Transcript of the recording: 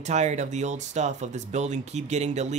Tired of the old stuff of this building keep getting deleted.